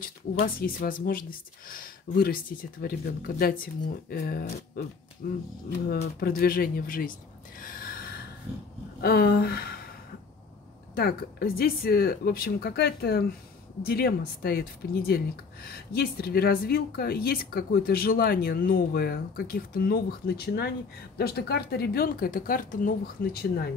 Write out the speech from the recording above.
У вас есть возможность вырастить этого ребенка, дать ему продвижение в жизнь. Так, здесь, в общем, какая-то дилемма стоит в понедельник. Есть развилка, есть какое-то желание новое, каких-то новых начинаний, потому что карта ребенка – это карта новых начинаний.